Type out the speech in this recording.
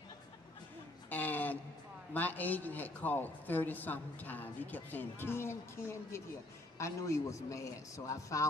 And my agent had called 30-something times. He kept saying, "Ken, Ken, get here." I knew he was mad, so I found